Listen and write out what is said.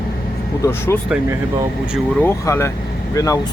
Pół do szóstej mnie chyba obudził ruch, ale mówię, na